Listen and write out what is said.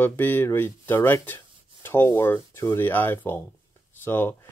Will be redirect toward to the iPhone. So.